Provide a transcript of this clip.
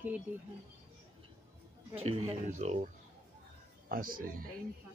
Kiddie, huh? 2 years old. I see. The infant.